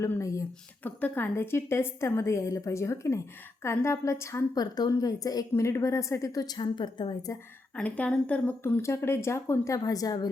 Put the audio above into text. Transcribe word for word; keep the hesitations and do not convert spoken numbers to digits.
नाही आहे, फक्त कांद्याची टेस्ट त्यामध्ये यायला पाहिजे, हो की नाही. कांदा आपला छान परतवून घ्यायचा, एक मिनिटभरासाठी तो छान परतवायचा आणि त्यानंतर मग तुमच्याकडे ज्या कोणत्या भाज्या अवेलेबल.